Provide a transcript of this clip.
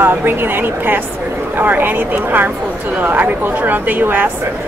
Bringing any pests or anything harmful to the agriculture of the U.S.